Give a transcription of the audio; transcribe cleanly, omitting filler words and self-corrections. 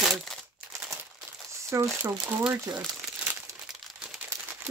this. So, so gorgeous.